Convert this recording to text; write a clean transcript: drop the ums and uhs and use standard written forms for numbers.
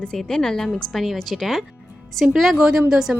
சேர்த்து நல்லா மிக்ஸ் பண்ணி வச்சுட்டேன். சிம்பிளாக கோதுமை தோசை.